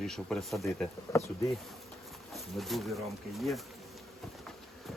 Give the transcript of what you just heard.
Вирішив пересадити сюди. Медові рамки є.